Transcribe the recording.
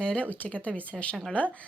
ഉച്ചക്കത്തെ വിശേഷങ്ങൾ.